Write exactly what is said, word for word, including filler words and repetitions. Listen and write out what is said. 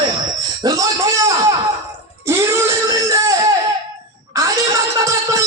നോക്കുക, ഇരുളിന്റെ അടിമത്തത്തിൽ.